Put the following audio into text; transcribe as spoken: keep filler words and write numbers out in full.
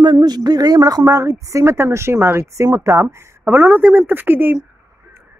משבירים, אנחנו מעריצים את הנשים, מעריצים אותם, אבל לא נותנים להם תפקידים.